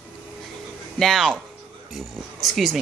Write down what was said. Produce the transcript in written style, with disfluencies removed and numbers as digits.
Now, excuse me.